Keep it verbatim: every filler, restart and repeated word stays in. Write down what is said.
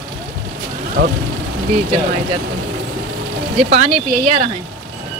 बीच में जाते जे पानी पिया रहे।